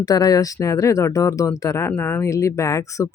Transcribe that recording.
ಒಂಥರ ಯೋಚನೆ ಆದರೆ ದೊಡ್ಡವ್ರದ್ದು ಒಂಥರ. ನಾನು ಇಲ್ಲಿ ಬ್ಯಾಗ್ಸು.